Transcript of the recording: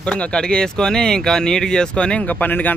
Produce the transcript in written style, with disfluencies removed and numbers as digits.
ఇంకా కడిగి వేసుకొని ఇంకా నీట్గా చేసుకొని ఇంకా 12 గంటల.